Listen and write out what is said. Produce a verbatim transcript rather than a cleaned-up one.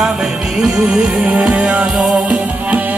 ไม่มี อารมณ์